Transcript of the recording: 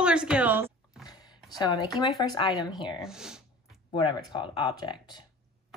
Skills. So I'm making my first item here, whatever it's called, object.